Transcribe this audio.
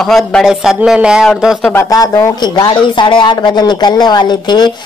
बहुत बड़े सदमे में है। और दोस्तों बता दूं कि गाड़ी 8:30 बजे निकलने वाली थी।